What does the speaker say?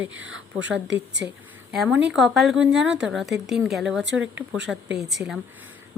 প্রসাদ দিচ্ছে। এমনই কপাল গুণ জানো তো, রথের দিন গেল বছর একটু প্রসাদ পেয়েছিলাম।